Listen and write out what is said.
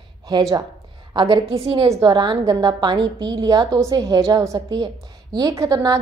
हैजा। अगर किसी ने इस दौरान गंदा पानी पी लिया तो उसे हैजा हो सकती है। ये खतरनाक।